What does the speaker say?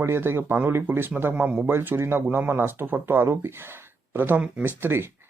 મળી હતી કે પાનોલી પોલીસ મથકમાં મોબાઈલ ચોરીના ગુનામાં નાસતો ફરતો આરોપી પ્રથમ મિસ્ત્રી.